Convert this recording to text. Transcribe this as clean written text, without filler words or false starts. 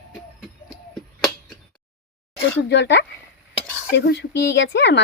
কচুর জলটা দেখুন শুকিয়ে গেছে আর।